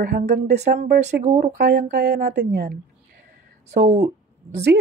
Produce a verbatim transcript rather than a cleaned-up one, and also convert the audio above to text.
Hanggang December siguro, kayang-kaya natin yan. So, zero.